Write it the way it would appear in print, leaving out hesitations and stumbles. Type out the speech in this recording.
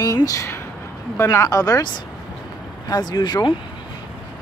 But not others, as usual.